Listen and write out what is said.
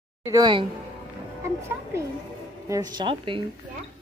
What are you doing? I'm shopping. You're shopping? Yeah.